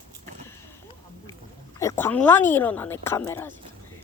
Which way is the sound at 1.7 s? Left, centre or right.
Centre.